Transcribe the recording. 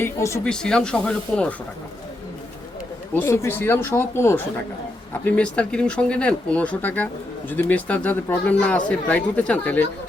এই ওসুফি সিরাম সহ হলো 1500 টাকা। ওসুফি সিরাম সহ 1500 টাকা। আপনি মেস্তার ক্রিম সঙ্গে নেন 1500 টাকা। যদি মেস্তার যাদের প্রবলেম না আসে, ব্রাইট হতে চান তাহলে।